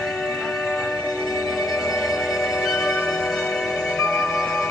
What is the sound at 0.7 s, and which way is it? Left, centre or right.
Music, left.